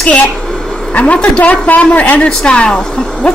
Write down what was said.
It. I want the Dark Bomber Ender style. What?